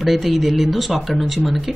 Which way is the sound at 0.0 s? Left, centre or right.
Centre.